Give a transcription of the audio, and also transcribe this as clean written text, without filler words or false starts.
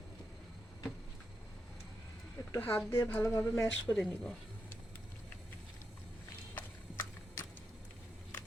একটু হাত দিয়ে ভালোভাবে ম্যাশ করে নিব।